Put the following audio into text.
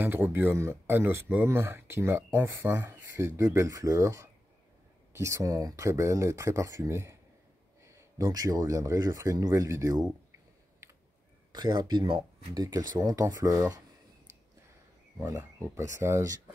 Dendrobium anosmum qui m'a enfin fait deux belles fleurs qui sont très belles et très parfumées. Donc j'y reviendrai, je ferai une nouvelle vidéo très rapidement dès qu'elles seront en fleurs. Voilà, au passage,